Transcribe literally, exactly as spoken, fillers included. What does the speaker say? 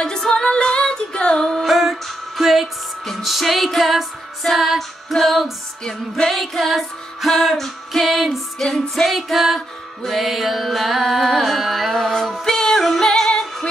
I just wanna let you go. Earthquakes can shake us, cyclones can break us, hurricanes can take away our love. Be a man.